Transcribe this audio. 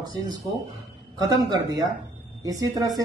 Toxins को खत्म कर दिया। इसी तरह से।